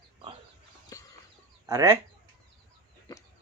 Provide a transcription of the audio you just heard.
Are.